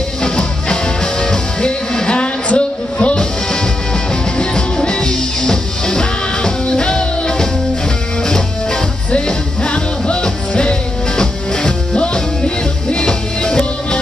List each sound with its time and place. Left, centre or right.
0.2 s music: centre
4.4 s music: left
9.1 s music: left